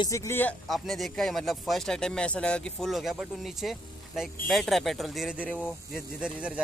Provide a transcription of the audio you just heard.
Basically आपने देखा है, मतलब फर्स्ट आइटम में ऐसा लगा कि फुल हो गया, बट वो नीचे लाइक बैठ रहा है पेट्रोल धीरे धीरे, वो जिधर जिधर।